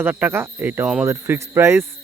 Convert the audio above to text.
হাজার টাকা, এটাও আমাদের ফিক্সড প্রাইস।